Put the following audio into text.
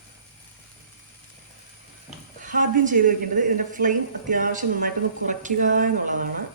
ആദ്യം ചെയ്ത് വെക്കേണ്ടത് ഇതിൻ്റെ ഫ്ലെയിം അത്യാവശ്യം നന്നായിട്ടൊന്ന് കുറയ്ക്കുക എന്നുള്ളതാണ്.